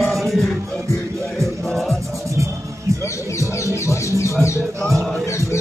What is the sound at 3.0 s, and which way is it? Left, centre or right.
Bird, left.